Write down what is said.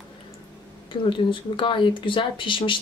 Gördüğünüz gibi gayet güzel pişmiş.